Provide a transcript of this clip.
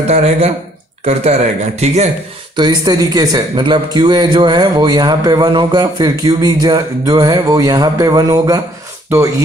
करता रहेगा, करता रहेगा, ठीक है। तो इस तरीके से मतलब QA जो है वो यहाँ पे 1 होगा, फिर QB जो है वो यहाँ पे 1 होगा। तो ये।